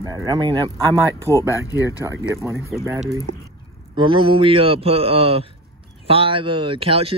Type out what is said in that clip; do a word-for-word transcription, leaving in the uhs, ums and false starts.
Battery. I mean, I might pull it back here till I get money for a battery. Remember when we uh put uh five uh couches?